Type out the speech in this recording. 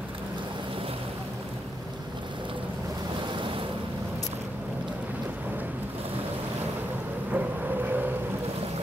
(no speech)